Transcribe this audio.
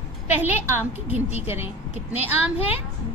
पहले आम की गिनती करें। कितने आम हैं?